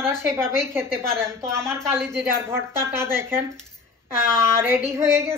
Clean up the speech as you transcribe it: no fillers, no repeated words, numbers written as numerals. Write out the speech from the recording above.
সেভাবেই খেতে পারেন। তো আমার কালিজিরার ভর্তাটা দেখেন রেডি হয়ে গেছে।